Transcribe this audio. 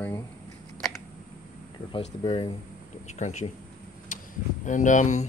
To replace the bearing that was crunchy. And